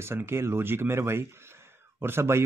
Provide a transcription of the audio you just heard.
के लॉजिक मेरे भाई। और सब भाई।